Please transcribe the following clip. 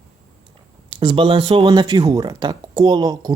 Збалансована фігура, так, коло,